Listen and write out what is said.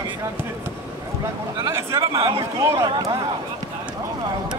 لا لا إزاي بقى مع أول كورة يا جماعة.